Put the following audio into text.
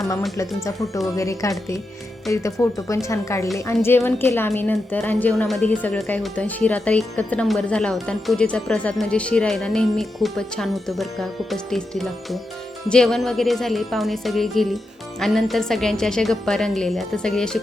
थांबा म्हटलं, तुमचा फोटो वगैरे काढते. तर इथं फोटो पण छान काढले आणि जेवण केलं आम्ही नंतर. आणि जेवणामध्ये हे सगळं काय होतं आणि शिरा तर एकच नंबर झाला होता. आणि पूजेचा प्रसाद म्हणजे शिरा आहे ना, नेहमी खूपच छान होतो बरं का, खूपच टेस्टी लागतो. जेवण वगैरे झाले, पाहुणे सगळे गेली आणि नंतर सगळ्यांच्या अशा गप्पा रंगलेल्या. तर सगळी अशी.